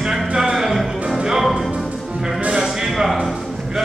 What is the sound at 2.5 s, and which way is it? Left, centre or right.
Music, centre.